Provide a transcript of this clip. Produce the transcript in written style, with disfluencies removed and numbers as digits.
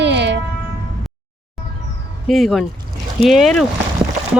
ఇదిగోండి ఏరు.